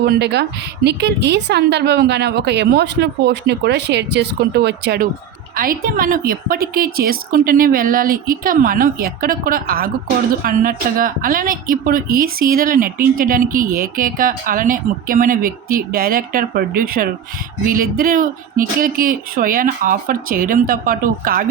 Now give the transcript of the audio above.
ఉండగా నిఖిల్ ఈ సందర్భంగానే ఒక ఎమోషనల్ పోస్ట్ని కూడా షేర్ చేసుకుంటూ వచ్చాడు. అయితే మనం ఎప్పటికీ చేసుకుంటూనే వెళ్ళాలి, ఇక మనం ఎక్కడ కూడా ఆగకూడదు అన్నట్లుగా. అలానే ఇప్పుడు ఈ సీరియల్ నటించడానికి ఏకైక అలానే ముఖ్యమైన వ్యక్తి డైరెక్టర్, ప్రొడ్యూసర్ వీళ్ళిద్దరూ నిఖిల్కి స్వయాన ఆఫర్ చేయడంతో పాటు కావ్య.